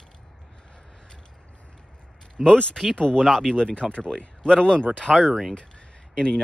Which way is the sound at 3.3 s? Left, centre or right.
Centre.